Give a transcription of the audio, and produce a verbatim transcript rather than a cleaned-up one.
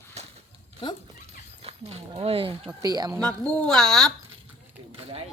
โอ้ยบักเตี้ยมึง หมักบวบ